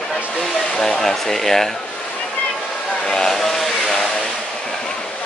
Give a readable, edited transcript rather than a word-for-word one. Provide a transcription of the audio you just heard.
Nice day. Bye, nice day, ya. Bye. Bye.